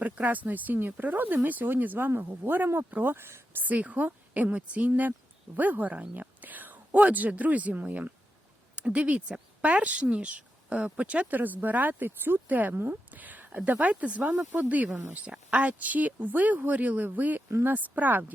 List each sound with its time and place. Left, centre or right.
0.0 s speech: right
3.6 s a woman's voice: right
11.3 s speech: right
12.5 s speech: right
12.9 s a sound: right
13.7 s a woman's voice: right